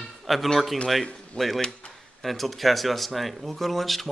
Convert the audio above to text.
I've been working late lately, and I told Cassie last night, we'll go to lunch tomorrow.